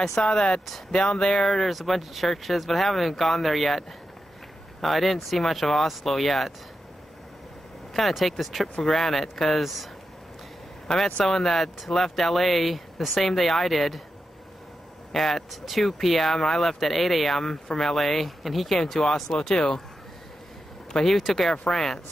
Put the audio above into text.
I saw that down there there's a bunch of churches, but I haven't gone there yet. I didn't see much of Oslo yet. Kind of take this trip for granted because I met someone that left LA the same day I did at 2 p.m. I left at 8 a.m. from LA, and he came to Oslo too. But he took Air France.